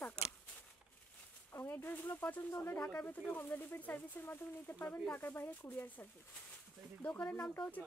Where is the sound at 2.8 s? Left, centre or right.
Centre.